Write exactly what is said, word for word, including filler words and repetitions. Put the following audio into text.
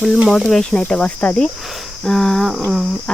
Full motivation అయితే వస్తుంది.